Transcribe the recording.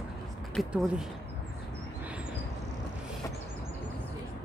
Капитолий.